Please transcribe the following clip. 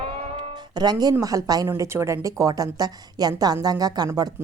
రంగీన్ మహల్ పైనుండి చూడండి, కోటంతా ఎంత అందంగా కనబడుతుంది.